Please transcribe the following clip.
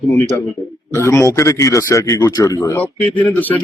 قانونی کارروائی کراں گے۔ اچھا، موقعے تے کی دسیا، کی کجھ چوری ہویا؟ موقعے تے ایہنے دسیا۔